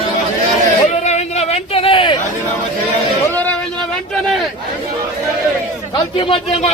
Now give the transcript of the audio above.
కొల్లు రవీంద్ర వెంటనే, కొల్లు రవీంద్ర వెంటనే. కల్తీ మద్యం.